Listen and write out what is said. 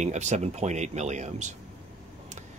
Of 7.8 milliohms.